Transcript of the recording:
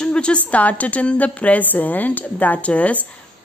Which is started in the present, that is